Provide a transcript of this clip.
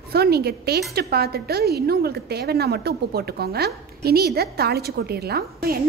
So நீங்கள் taste பார்த்துட்டு இன்னும் உங்களுக்கு தேவைன்னா மட்டும் உப்பு போட்டுக்கோங்க. இனி இதை தாளித்து கொட்டிடலாம். எண்ணெய்.